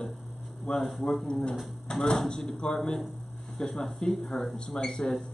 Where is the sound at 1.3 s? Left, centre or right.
Centre.